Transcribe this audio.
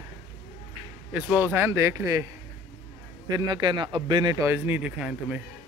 इस बार हुसैन देख ले, फिर ना कहना अब्बे ने टॉयज़ नहीं दिखाए तुम्हें।